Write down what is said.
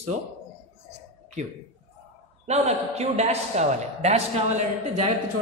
So queue. నాకు Q dash కావాలి. Dash కావాలంటే జాగ్రత్త చూడండి.